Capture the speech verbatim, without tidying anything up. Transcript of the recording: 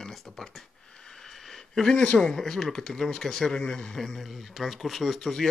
En esta parte. En fin, eso, eso es lo que tendremos que hacer en el, en el transcurso de estos días.